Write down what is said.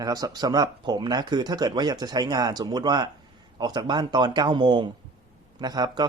นะครับสำหรับผมนะคือถ้าเกิดว่าอยากจะใช้งานสมมุติว่าออกจากบ้านตอน 9 โมง นะครับก็